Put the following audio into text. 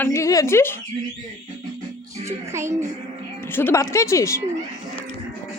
আর কি খেয়েছিস? কিছু খাইনি। শুধু ভাত খেয়েছিস?